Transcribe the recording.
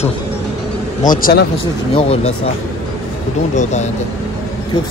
མོ་ཅ་ལག་ཁ་ཤས་ཤིག་ཉོ་དགོས་ལ་ས། གོས་ཐུང་འདྲ་བོ་དང་ཡང་དེ།